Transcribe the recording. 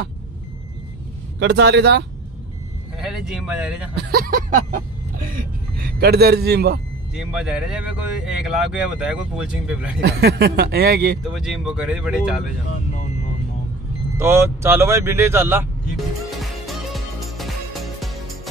कड़ चाल रही था? अरे जिम बजा रहे। कड़ जा रही जिम्बा? जिम बजा रहे जब कोई 1 लाख या बताया कोई फूल सिंह पे बुलानी था। यहाँ की तो वो जिम वो करे बड़े चाल रहे। नो। तो चलो भाई भिंडी चल।